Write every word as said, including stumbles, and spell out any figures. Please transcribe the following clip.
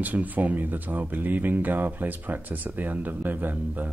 To inform you that I will be leaving Gower Place Practice at the end of November.